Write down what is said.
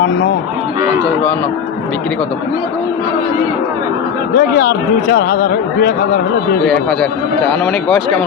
52। 50-52। বিক্রি কত? দেখি আর 2-4 হাজার, 2-1 হাজার হলে দিয়ে 2-1 হাজার। আচ্ছা, আনুমানিক বয়স কেমন?